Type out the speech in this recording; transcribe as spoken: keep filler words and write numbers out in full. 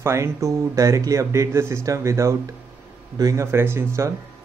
Fine to directly update the system without doing a fresh install.